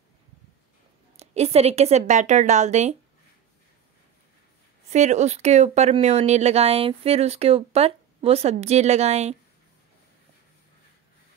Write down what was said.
इस तरीके से बैटर डाल दें, फिर उसके ऊपर मेयोनी लगाएं, फिर उसके ऊपर वो सब्जी लगाएं।